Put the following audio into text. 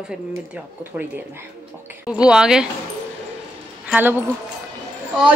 फिर मैं मिलती हूँ आपको थोड़ी देर में। ओके बुगू आ गए। हेलो बुगू।